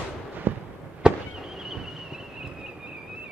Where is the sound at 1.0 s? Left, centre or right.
Right.